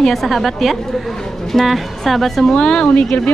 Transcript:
Ya sahabat ya. Nah, sahabat semua, Umi Gilby